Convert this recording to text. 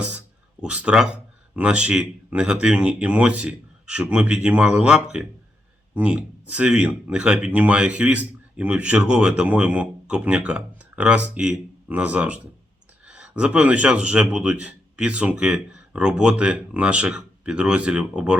У страх, наші негативні емоції, щоб ми підіймали лапки? Ні, це він нехай піднімає хвіст, і ми вчергове дамо йому копняка. Раз і назавжди. За певний час вже будуть підсумки роботи наших підрозділів оборони.